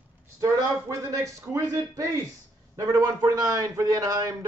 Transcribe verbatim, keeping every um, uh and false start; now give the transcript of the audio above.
Start off with an exquisite base. Number to one forty-nine for the Anaheim.